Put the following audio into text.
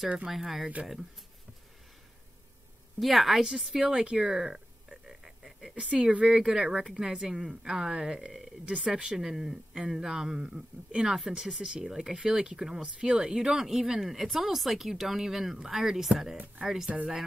Serve my higher good. Yeah, I just feel like you're very good at recognizing deception and inauthenticity. Like, I feel like you can almost feel it. You don't even, it's almost like you don't even, I already said it. I